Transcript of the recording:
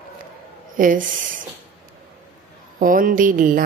is on the